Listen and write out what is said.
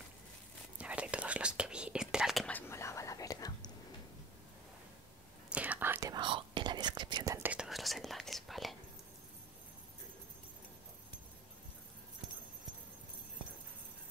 A ver, de todos los que vi, este era el que más molaba, la verdad. Ah, debajo en la descripción tendréis todos los enlaces, ¿vale?